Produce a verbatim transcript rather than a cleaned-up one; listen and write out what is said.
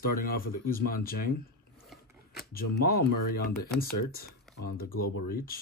Starting off with the Ousmane Dieng, Jamal Murray on the insert on the Global Reach.